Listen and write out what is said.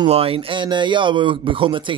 Online. En ja, we begonnen tegen.